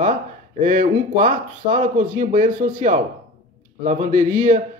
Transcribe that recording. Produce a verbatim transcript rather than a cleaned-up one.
Tá? É, um quarto, sala, cozinha, banheiro social, lavanderia.